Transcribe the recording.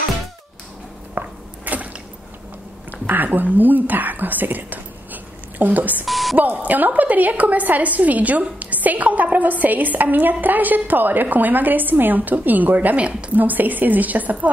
Água, muita água é o segredo. Um doce. Bom, eu não poderia começar esse vídeo sem contar pra vocês a minha trajetória com emagrecimento e engordamento. Não sei se existe essa palavra.